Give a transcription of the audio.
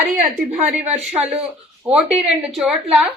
భారీ అతి భారీ వర్షాలు 1-2 చోట్ల.